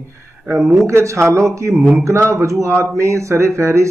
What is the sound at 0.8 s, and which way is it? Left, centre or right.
Speech, right.